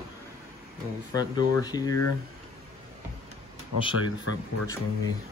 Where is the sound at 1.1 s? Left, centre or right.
Centre.